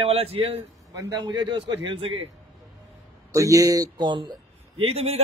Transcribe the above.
वाला चाहिए बंदा मुझे जो उसको झेल सके। तो ये कौन? यही तो मेरी।